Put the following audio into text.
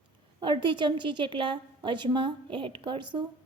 અડધી ચમચી જેટલા અજમા એડ કરશું.